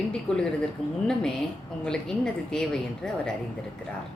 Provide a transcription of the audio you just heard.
வேண்டிக் கொள்கிறதற்கு முன்னமே உங்களுக்கு இன்னது தேவை என்று அவர் அறிந்திருக்கிறார்.